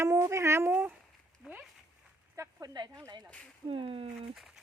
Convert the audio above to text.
หมู่ ไปหาหมู่ เว้ย จักเพิ่นได้ทางไหนล่ะ